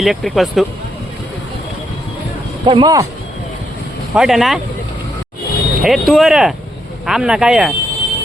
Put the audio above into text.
Electric वस्तू. मग हट ना हे तू अरे आम ना काय.